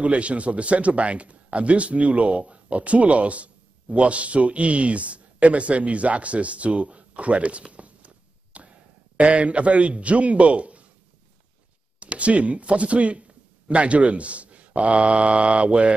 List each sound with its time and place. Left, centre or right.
0.0 s a man's voice: right
12.0 s a man's voice: right